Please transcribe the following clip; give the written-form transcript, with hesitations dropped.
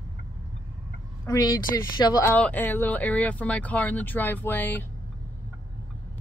We need to shovel out a little area for my car in the driveway.